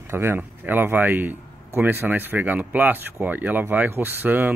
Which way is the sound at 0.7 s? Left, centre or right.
Right.